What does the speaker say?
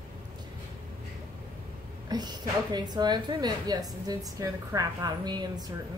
Okay, so I have to admit, yes, it did scare the crap out of me in certain